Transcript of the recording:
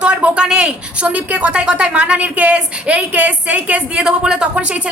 আর বোকা নেই। সন্দীপকে কথায় কথায় মানহানির কেস, এই কেস সেই কেস দিয়ে দেবো বলে তখন সেই ছেলে।